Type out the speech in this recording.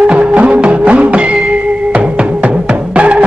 (no speech)